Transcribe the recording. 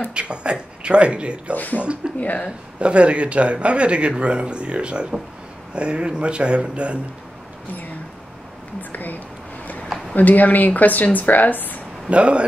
Trying to hit golf balls. Yeah. I've had a good time. I've had a good run over the years. There isn't much I haven't done. Yeah, that's great. Well, do you have any questions for us? No, I